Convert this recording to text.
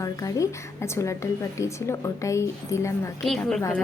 তরকারি আর ছোলার ডাল পাঠিয়েছিল, ওটাই দিলাম মাকে। তারপর বাবা।